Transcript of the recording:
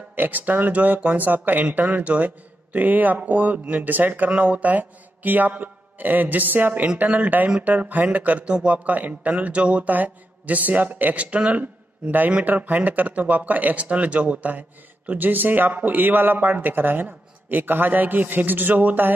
External जो है, कौन सा आपका इंटरनल जो है। तो ये आपको डिसाइड करना होता है कि आप जिससे आप internal diameter find करते हो वो आपका इंटरनल जो होता है, जिससे आप external diameter find करते हो वो आपका एक्सटर्नल जो होता है। तो जैसे आपको ए वाला पार्ट दिख रहा है ना, ये कहा जाए कि फिक्स्ड जो होता है।